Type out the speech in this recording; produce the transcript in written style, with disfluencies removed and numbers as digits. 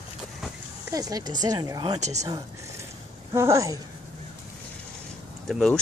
You guys like to sit on your haunches, huh? Hi. The moose.